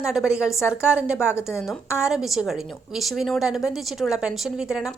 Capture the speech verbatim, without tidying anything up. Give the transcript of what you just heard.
നടപടികൾ സർക്കാരിന്റെ ഭാഗത്തു നിന്നും ആരംഭിച്ചു കഴിഞ്ഞു. വിഷുവിനോടനുബന്ധിച്ചിട്ടുള്ള പെൻഷൻ വിതരണം.